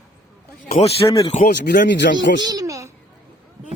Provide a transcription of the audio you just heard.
Koş Emir koş, bilemeyeceğim koş. Değil mi?